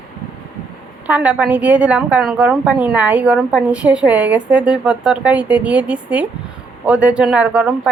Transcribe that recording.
ঠান্ডা পানি দিয়ে দিলাম, কারণ গরম পানি নাই, গরম পানি শেষ হয়ে গেছে। দুই পদ তরকারিতে দিয়ে দিছি, ওদের জন্য আর গরম পানি।